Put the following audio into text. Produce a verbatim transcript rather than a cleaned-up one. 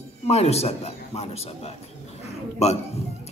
Minor setback, minor setback. But.